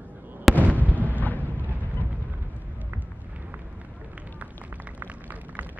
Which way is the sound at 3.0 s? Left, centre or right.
Right.